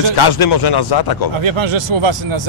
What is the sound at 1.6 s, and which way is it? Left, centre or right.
Speech, right.